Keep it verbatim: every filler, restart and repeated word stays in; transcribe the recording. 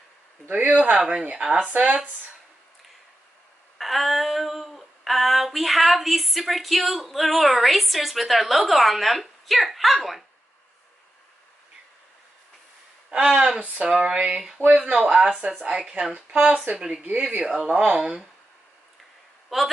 Do you have any assets? Oh, uh, we have these super cute little erasers with our logo on them. Here, have one. I'm sorry, with no assets I can't possibly give you a loan. Well,